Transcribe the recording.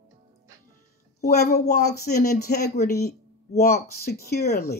Whoever walks in integrity walks securely.